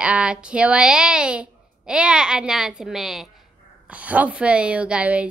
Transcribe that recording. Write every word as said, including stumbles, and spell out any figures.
Uh, Q and A A I announcement. Hopefully you guys.